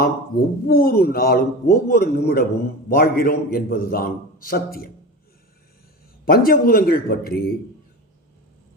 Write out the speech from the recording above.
ஒவ்வொரு நாளும் ஒவ்வொரு நிமிடமும் வாழ்கிறோம் என்பதுதான் சத்தியம். பஞ்சபூதங்கள் பற்றி.